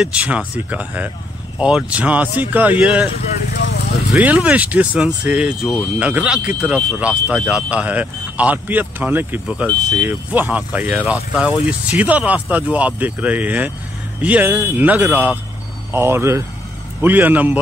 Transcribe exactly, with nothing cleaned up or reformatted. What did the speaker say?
झांसी का है और झांसी का ये रेलवे स्टेशन से जो नगरा की तरफ रास्ता जाता है, आरपीएफ थाने के बगल से, वहाँ का यह रास्ता है। और ये सीधा रास्ता जो आप देख रहे हैं यह नगरा और पुलिया नंबर।